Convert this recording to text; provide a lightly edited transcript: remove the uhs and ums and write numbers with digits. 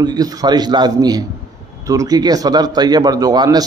की सिफारिश लाजमी है। तुर्की के सदर तैयब अर्दोगान ने।